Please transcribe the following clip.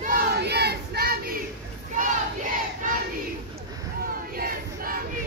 Kto jest z nami? Z kobietami! Kto jest z nami?